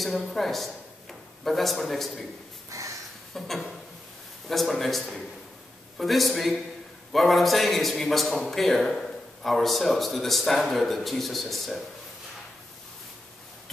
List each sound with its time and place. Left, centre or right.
0.0 s a man's voice: centre
2.7 s a sound: right
3.3 s a man's voice: centre